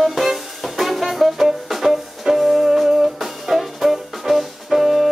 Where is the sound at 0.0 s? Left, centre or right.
Centre.